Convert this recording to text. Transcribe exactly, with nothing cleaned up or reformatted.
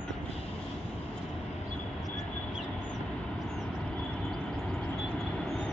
(no speech)